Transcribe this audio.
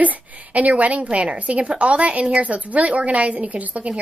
And your wedding planner. So you can put all that in here so it's really organized and you can just look in here.